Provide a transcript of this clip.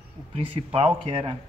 O principal, que era